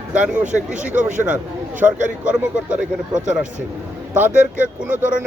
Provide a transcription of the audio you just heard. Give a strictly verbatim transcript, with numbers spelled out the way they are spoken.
ধান গবেষণা, কৃষি গবেষণার সরকারি কর্মকর্তারা এখানে প্রচার আসছে, তাদেরকে কোনো ধরনের।